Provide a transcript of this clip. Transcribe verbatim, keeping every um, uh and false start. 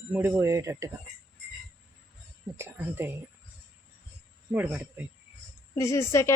ముడిపోయేటట్టుగా ఇట్లా అంతే, ముడి పడిపోయింది. This is second.